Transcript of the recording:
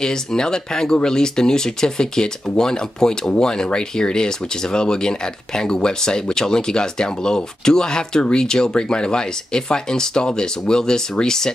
Is now that Pangu released the new certificate 1.1, and right here it is, which is available again at the Pangu website, which I'll link you guys down below. Do I have to re-jailbreak my device? If I install this, will this reset